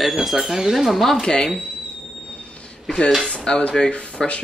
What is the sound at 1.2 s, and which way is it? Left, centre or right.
Speech, centre.